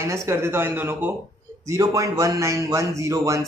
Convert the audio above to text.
Minus कर देता हूँ इन दोनों को, 0.19101।